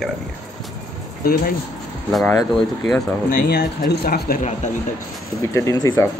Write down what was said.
करा दिया। तो ये भाई लगाया तो वही तो किया साफ। नहीं यार, खाली साफ कर रहा था अभी तक। तो बीटाडीन से ही साफ।